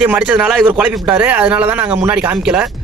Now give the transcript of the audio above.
மடிச்சதுனால இவர் குழப்பி விட்டாரு. அதனால தான் நாங்கள் முன்னாடி காமிக்கல.